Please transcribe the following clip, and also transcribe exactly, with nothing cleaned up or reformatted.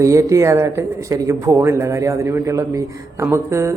Create ചെയ്യാനായിട്ട് ശരിക്കും പോകണില്ല. കാര്യം അതിനു വേണ്ടിയുള്ള മീ നമുക്ക്.